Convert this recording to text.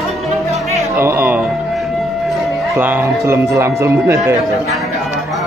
Oh. Selam, selem, selam, selem.